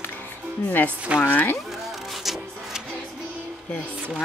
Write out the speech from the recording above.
And this one. This one.